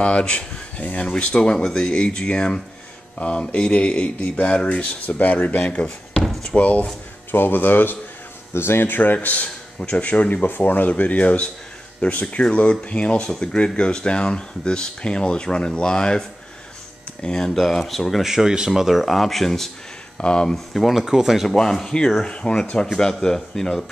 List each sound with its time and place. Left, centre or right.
0.0 s speech: centre
7.2 s a man's voice: left
8.5 s a man's voice: left; by 17.5 s centre
17.6 s speech: centre
18.2 s speech: centre
20.2 s speech: centre
20.5 s speech: centre
21.0 s speech: centre
21.5 s speech: centre